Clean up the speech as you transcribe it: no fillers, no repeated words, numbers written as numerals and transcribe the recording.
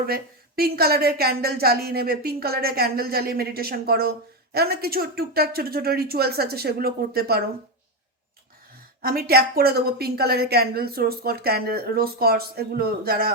করবে, পিঙ্ক কালারের ক্যান্ডেল জ্বালিয়ে নেবে, পিঙ্ক কালারের ক্যান্ডেল জ্বালিয়ে মেডিটেশন করো। অনেক কিছু টুকটাক ছোটো ছোটো রিচুয়ালস আছে, সেগুলো করতে পারো। আমি ট্যাগ করে দেবো পিঙ্ক কালারের candles, rose quartz candle, rose quartz, এগুলো যারা।